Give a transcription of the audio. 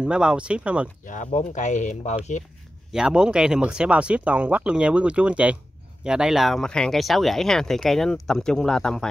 Mới bao ship hả Mực? Dạ 4 cây thì em bao ship. Dạ 4 cây thì Mực sẽ bao ship toàn quốc luôn nha quý cô chú anh chị. Và đây là mặt hàng cây 6 rễ ha, thì cây nó tầm trung là tầm khoảng.